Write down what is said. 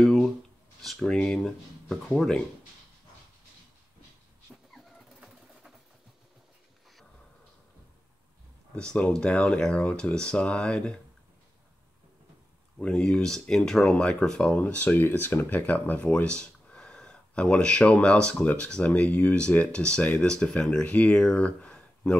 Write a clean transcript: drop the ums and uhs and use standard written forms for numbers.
Screen recording. This little down arrow to the side. We're going to use internal microphone, so it's going to pick up my voice. I want to show mouse clips because I may use it to say this defender here, no